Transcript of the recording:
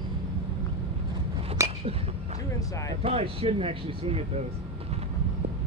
Two inside. I probably shouldn't actually swing at those.